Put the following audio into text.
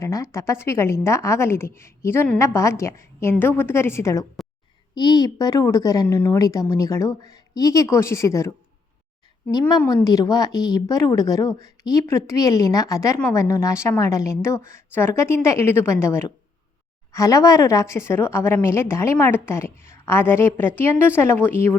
ತಪಸ್ವಿಗಳಿಂದ ಆಗಲಿದೆ. ಇದು ನನ್ನ ಭಾಗ್ಯ ಎಂದು ಉದ್ಗರಿಸಿದಳು. ಈ ಇಬ್ಬರು ಹುಡುಗರನ್ನು ನೋಡಿದ ಮುನಿಗಳು ಹೀಗೆ ಘೋಷಿಸಿದರು. ನಿಮ್ಮ ಮುಂದಿರುವ ಈ ಇಬ್ಬರು ಹುಡುಗರು ಈ ಪೃಥ್ವಿಯಲ್ಲಿನ ಅಧರ್ಮವನ್ನು ನಾಶಮಾಡಲೆಂದು ಸ್ವರ್ಗದಿಂದ ಇಳಿದು ಬಂದವರು. ಹಲವಾರು ರಾಕ್ಷಸರು ಅವರ ಮೇಲೆ ದಾಳಿ ಮಾಡುತ್ತಾರೆ. ಆದರೆ ಪ್ರತಿಯೊಂದು ಸಲವೂ ಈ.